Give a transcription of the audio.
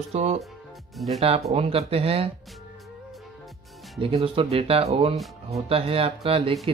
दोस्तों डेटा आप ऑन करते हैं, लेकिन दोस्तों डेटा ऑन होता है आपका,